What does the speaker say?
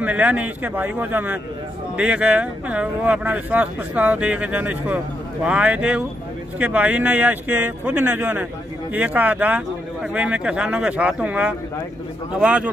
मिला नहीं इसके भाई को जब दे गए वो अपना विश्वास प्रस्ताव दे के जन इसको वहाँ आए थे। इसके भाई ने या इसके खुद ने जो है ये कहा था कि भाई मैं किसानों के साथ हूँगा, आवाज़।